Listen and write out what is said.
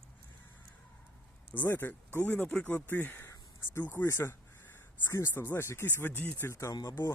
Знаєте, коли, наприклад, ти спілкуєшся з кимось там, знаєш, якийсь водитель там, або.